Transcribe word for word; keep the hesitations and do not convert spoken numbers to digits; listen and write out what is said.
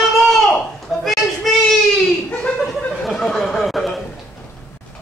Them all! Avenge me!